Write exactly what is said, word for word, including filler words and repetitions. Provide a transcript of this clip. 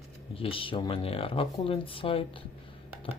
Є ще у мене Oracle Insight.